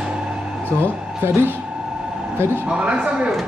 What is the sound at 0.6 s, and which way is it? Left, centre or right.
Speech, left.